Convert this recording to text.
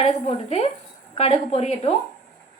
கடுகு போட்டுட்டு கடுகு பொரியட்டும்.